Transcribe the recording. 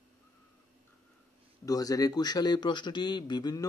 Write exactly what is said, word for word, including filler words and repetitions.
দু হাজার একুশ সালে এই প্রশ্নটি বিভিন্ন।